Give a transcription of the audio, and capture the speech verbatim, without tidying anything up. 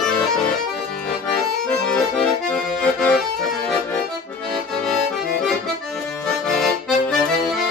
(no speech)